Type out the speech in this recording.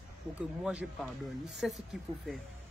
Pour que moi je pardonne. Il sait ce qu'il faut faire.